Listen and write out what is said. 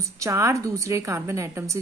चार दूसरे carbon atom से।